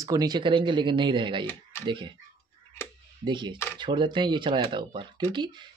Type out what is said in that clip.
इसको नीचे करेंगे लेकिन नहीं रहेगा ये, देखिए देखिए छोड़ देते हैं, ये चला जाता है ऊपर, क्योंकि।